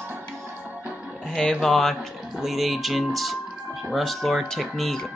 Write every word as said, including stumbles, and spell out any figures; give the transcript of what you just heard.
Havoc, Elite Agent, Rust Lord Technique.